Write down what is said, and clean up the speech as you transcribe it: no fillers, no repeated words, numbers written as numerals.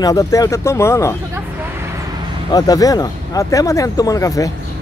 Até ela tá tomando, ó. Ó, tá vendo? Até a Madalena tomando café.